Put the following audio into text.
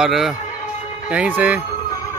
और यहीं से।